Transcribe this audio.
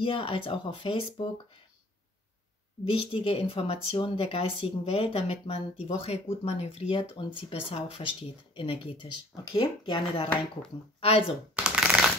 Hier als auch auf Facebook wichtige Informationen der geistigen Welt, damit man die Woche gut manövriert und sie besser auch versteht, energetisch. Okay, gerne da reingucken. Also.